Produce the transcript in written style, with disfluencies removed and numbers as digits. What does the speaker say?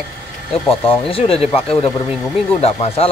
Ini potong. Ini sudah dipakai udah berminggu-minggu, enggak masalah.